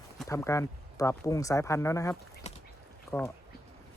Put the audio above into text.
ทำการปรับปรุงสายพันธุ์แล้วนะครับ ก็